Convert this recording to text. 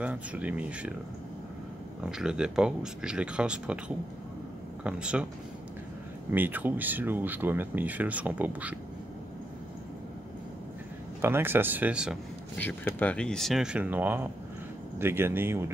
Avant de souder mes fils. Donc je le dépose, puis je l'écrase pas trop. Comme ça, mes trous ici, là où je dois mettre mes fils, ne seront pas bouchés. Pendant que ça se fait, ça, j'ai préparé ici un fil noir dégainé au